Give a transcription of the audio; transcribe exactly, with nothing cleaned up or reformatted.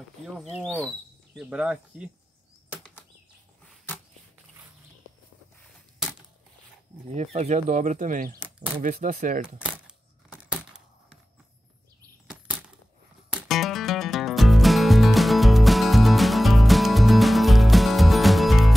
Aqui eu vou quebrar aqui e refazer a dobra também. Vamos ver se dá certo.